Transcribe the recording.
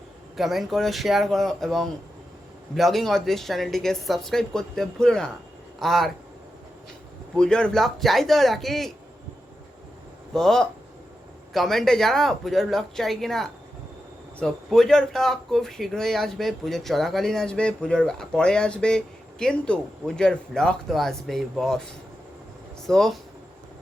Comment করো, share করো এবং ব্লগিং অদৃশ চ্যানেলটিকে সাবস্ক্রাইব করতে ভুলো না। আর পুজোর ব্লগ চাই তো নাকি? তো কমেন্টে জানাও পুজোর ব্লগ চাই কি না। সো পুজোর ব্লগ খুব শীঘ্রই আসবে, পুজোর চলাকালীন আসবে, পুজোর পরে আসবে, কিন্তু পুজোর ব্লগ তো আসবেই বস। সো।